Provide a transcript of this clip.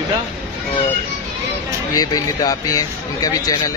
और ये भाई निदा आप ही हैं, इनका भी चैनल है।